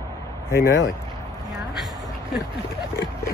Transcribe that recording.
Hey, Natalie. Yeah?